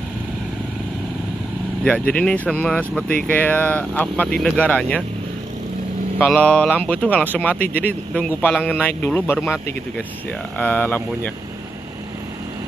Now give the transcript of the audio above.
Ya, jadi ini sama seperti kayak Alfamart di negaranya. Kalau lampu itu nggak langsung mati, jadi tunggu palangnya naik dulu baru mati gitu guys ya, lampunya.